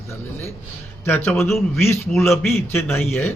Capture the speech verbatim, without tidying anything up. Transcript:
झालेले, त्याच्यामधून वीस मुलं बी इथे नाही आहे.